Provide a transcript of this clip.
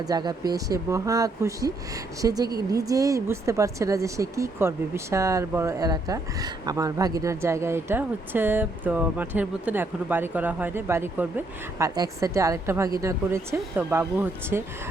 জায়গা পেয়ে সে মহা খুশি। সে যে নিজেই বুঝতে পারছে না যে সে কি করবে। বিশাল বড় এলাকা, আমার ভাগিনার জায়গা এটা হচ্ছে। তো মাঠের মতন এখনও বাড়ি করা হয়নি, বাড়ি করবে। আর এক সাইডে আরেকটা ভাগিনা করেছে। তো বাবু হচ্ছে।